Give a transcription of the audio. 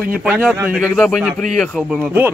Непонятно, никогда бы не приехал бы на Вот.